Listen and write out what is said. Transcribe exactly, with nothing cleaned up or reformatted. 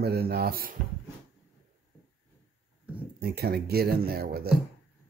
It enough and kind of get in there with it.